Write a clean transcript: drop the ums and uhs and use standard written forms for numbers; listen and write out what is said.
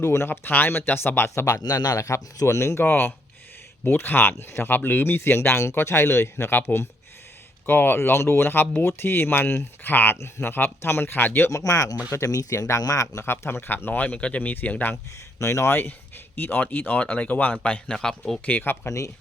ดูนะครับ ท้ายมันจะสะบัดสะบัดนั่นแหละครับ ส่วนหนึ่งก็ บูชขาดนะครับ หรือมีเสียงดังก็ใช่เลยนะครับผม ก็ลองดูนะครับบูชที่มันขาดนะครับ ถ้ามันขาดเยอะมากๆ มันก็จะมีเสียงดังมากนะครับ ถ้ามันขาดน้อยมันก็จะมีเสียงดังน้อยๆอีดออดอีดออดอะไรก็ว่ากันไปนะครับ โอเคครับคันนี้